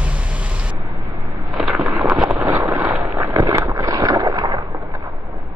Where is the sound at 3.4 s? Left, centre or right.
Right.